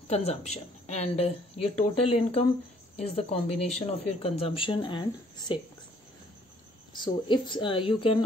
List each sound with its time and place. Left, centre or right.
0.1 s speech: left
7.0 s speech: centre